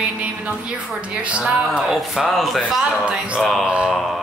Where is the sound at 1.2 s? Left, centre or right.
Centre.